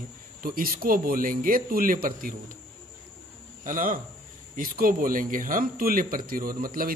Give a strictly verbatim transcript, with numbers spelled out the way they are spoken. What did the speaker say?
तो इसको बोलेंगे तुल्य प्रतिरोध, है ना, इसको बोलेंगे हम तुल्य प्रतिरोध। मतलब।